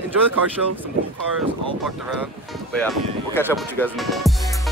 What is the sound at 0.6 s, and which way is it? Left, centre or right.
Speech, right.